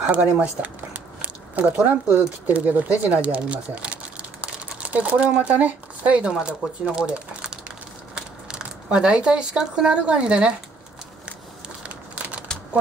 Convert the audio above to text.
剥がれました。なんかトランプ切ってるけど手品じゃありません。で、これをまたね、再度またこっちの方で。まあ大体四角くなる感じでね。こ